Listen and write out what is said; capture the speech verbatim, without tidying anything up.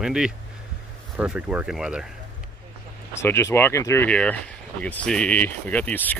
Windy, perfect working weather. So just walking through here, you can see we got these